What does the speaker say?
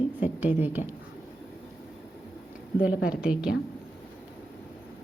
Set ചെയ്ത് വയ്ക്കാം. ഇതുപോലെ പരത്തി വയ്ക്കാം.